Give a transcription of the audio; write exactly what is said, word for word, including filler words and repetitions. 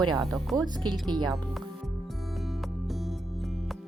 Порядок. От скільки яблук.